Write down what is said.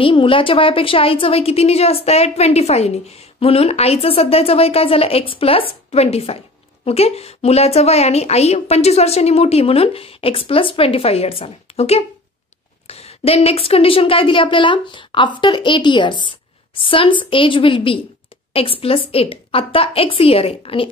मुलाच्या वयापेक्षा आईचं वय कितीने जास्त आहे? 25नी. म्हणून आईचं सध्याचं वय काय झालं? X plus 25. Okay, मुलाचं वय आणि आई 25 वर्षांनी मोठी म्हणून x plus 25 years आलं. Okay, then next condition काय दिली आपल्याला? After 8 years son's age will be x plus 8. आता एक्स इयर आहे आणि.